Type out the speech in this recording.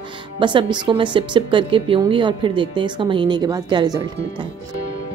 बस अब इसको मैं सिप सिप करके पीऊँगी और फिर देखते हैं इसका महीने के बाद क्या रिज़ल्ट मिलता है।